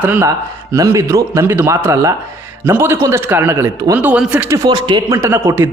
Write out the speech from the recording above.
ಆತನನ್ನ ನಂಬಿದ್ರು. ನಂಬಿದ್ದು ಮಾತ್ರ ಅಲ್ಲ, ನಂಬೋದಕ್ಕೊಂದಷ್ಟು ಕಾರಣಗಳಿತ್ತು. ಒಂದು 164 ಸ್ಟೇಟ್ಮೆಂಟ್ ಅನ್ನ ಕೊಟ್ಟಿದ್ದ.